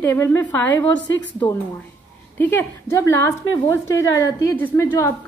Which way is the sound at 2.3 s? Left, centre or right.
Centre.